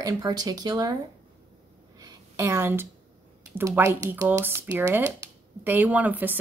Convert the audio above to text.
In particular, and the White Eagle spirit, they want to